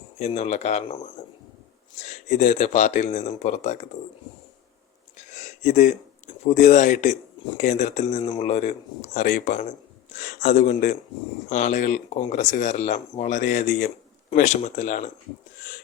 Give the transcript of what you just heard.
എന്നുള്ള കാരണമാണ് ഇദ്ദേഹത്തെ പാർട്ടിയിൽ നിന്നും പുറത്താക്കുന്നത്. ഇത് പുതിയതായിട്ട് കേന്ദ്രത്തിൽ നിന്നുമുള്ളൊരു അറിയിപ്പാണ്. അതുകൊണ്ട് ആളുകൾ, കോൺഗ്രസ്സുകാരെല്ലാം വളരെയധികം വിഷമത്തിലാണ്.